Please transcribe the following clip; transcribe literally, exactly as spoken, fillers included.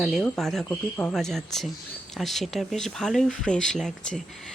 বাঁধাকপি পাওয়া যাচ্ছে, আর সেটা বেশ ভালোই ফ্রেশ লাগছে।